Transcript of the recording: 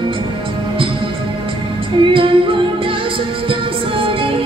让我大声告诉你。